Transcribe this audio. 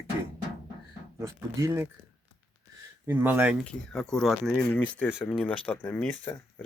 Такий розподільник. Він маленький, акуратний, він вмістився мені на штатне місце.